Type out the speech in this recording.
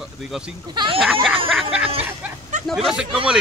Digo 5. Yo no sé cómo le